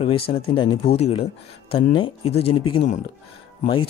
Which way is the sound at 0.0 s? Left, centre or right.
Left.